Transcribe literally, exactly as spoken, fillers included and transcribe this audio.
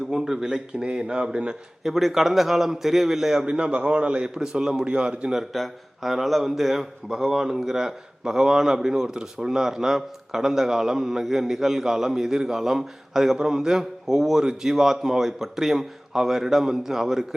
போன்று விளக்கினேன் அப்படின்னு. எப்படி கடந்த காலம் தெரியவில்லை அப்படின்னா பகவானால் எப்படி சொல்ல முடியும் அர்ஜுனர்கிட்ட? அதனால் வந்து பகவானுங்கிற பகவான் அப்படின்னு ஒருத்தர் சொன்னார்னா கடந்த காலம், நிக நிகழ்காலம், எதிர்காலம், அதுக்கப்புறம் வந்து ஒவ்வொரு ஜீவாத்மாவை பற்றியும் அவரிடம் வந்து அவருக்கு.